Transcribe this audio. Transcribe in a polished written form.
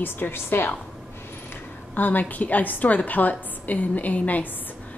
Easter sale. I store the pellets in a nice